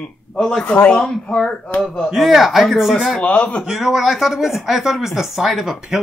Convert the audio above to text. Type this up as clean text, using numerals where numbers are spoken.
Oh, like the thumb part of a I could see that. Glove. You know what I thought it was? I thought it was the side of a pillow.